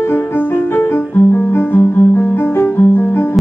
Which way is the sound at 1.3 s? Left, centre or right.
Left.